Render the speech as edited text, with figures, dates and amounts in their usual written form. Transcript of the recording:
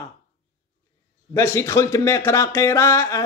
باش يدخل تما يقرا قراءة.